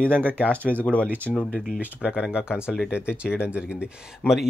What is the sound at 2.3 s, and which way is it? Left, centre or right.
Speech, centre.